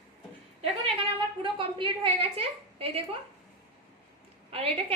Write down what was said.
দেখুন এখানে আমার পুরো কমপ্লিট হয়ে গেছে, এই দেখুন। আর এটা।